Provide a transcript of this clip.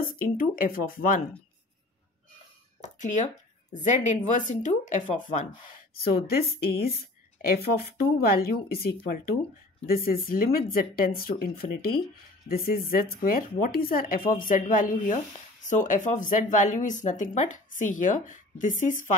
Into f of 1. Clear? Z inverse into f of 1. So this is f of 2 value is equal to, this is limit z tends to infinity, this is z square. What is our f of z value here? So f of z value is nothing but, see here, this is 5.